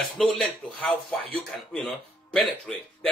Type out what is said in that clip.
There's no length to how far you can penetrate.